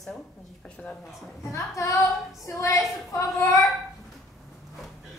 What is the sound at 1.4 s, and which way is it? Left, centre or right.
Speech, left.